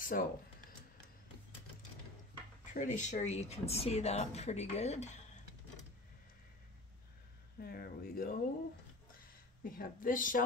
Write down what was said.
So, pretty sure you can see that pretty good. There we go. We have this shelf.